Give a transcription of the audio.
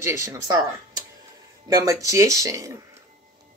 Magician, I'm sorry. The Magician.